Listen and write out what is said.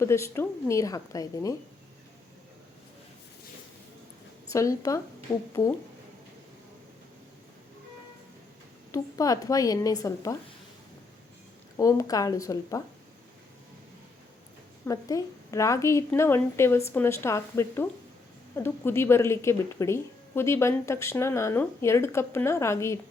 ಕಪ್ಪದಷ್ಟು ನೀರು ಹಾಕ್ತಾಯಿದ್ದೀನಿ. ಸ್ವಲ್ಪ ಉಪ್ಪು, ತುಪ್ಪ ಅಥವಾ ಎಣ್ಣೆ ಸ್ವಲ್ಪ, ಓಂ ಕಾಳು ಸ್ವಲ್ಪ, ಮತ್ತು ರಾಗಿ ಹಿಟ್ಟನ್ನ 1 ಟೇಬಲ್ ಸ್ಪೂನಷ್ಟು ಹಾಕಿಬಿಟ್ಟು ಅದು ಕುದಿ ಬರಲಿಕ್ಕೆ ಬಿಟ್ಬಿಡಿ. ಕುದಿ ಬಂದ ತಕ್ಷಣ ನಾನು 2 ಕಪ್ನ ರಾಗಿ ಹಿಟ್ಟು.